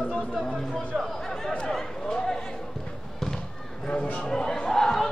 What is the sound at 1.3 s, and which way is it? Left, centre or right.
Chatter, centre.